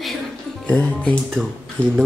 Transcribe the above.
É, então, ele não.